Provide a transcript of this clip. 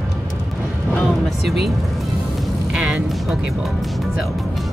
Oh, musubi and poke bowl. So.